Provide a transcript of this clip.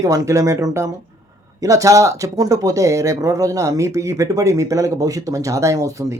1 kilometre ఉంటాము. ఇలా చాలా చెప్పుకుంటూ పోతే రేపు రోజున ఈ పెట్టుబడి మీ పిల్లలకి భవిష్యత్తు మంచి ఆదాయం వస్తుంది.